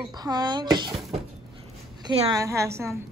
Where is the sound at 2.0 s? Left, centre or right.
Centre.